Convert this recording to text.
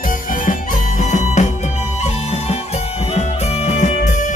(no speech)